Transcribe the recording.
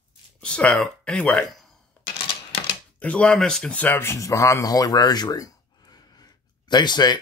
So, anyway, there's a lot of misconceptions behind the Holy Rosary. They say,